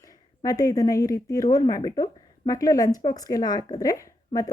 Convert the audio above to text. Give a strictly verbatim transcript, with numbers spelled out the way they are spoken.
ಮತ್ತು ಇದನ್ನು ಈ ರೀತಿ ರೋಲ್ ಮಾಡಿಬಿಟ್ಟು ಮಕ್ಕಳ ಲಂಚ್ ಬಾಕ್ಸ್ಗೆಲ್ಲ ಹಾಕಿದ್ರೆ ಮತ್ತು.